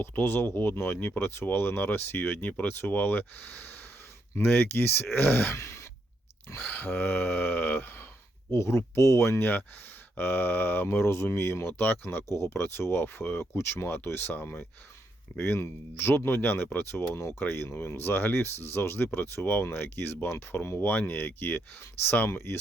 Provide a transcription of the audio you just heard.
Хто завгодно, одні працювали на Росію, одні працювали на якісь угруповання. Ми розуміємо, так, на кого працював Кучма той самий. Він жодного дня не працював на Україну. Він взагалі завжди працював на якісь бандформування, які сам.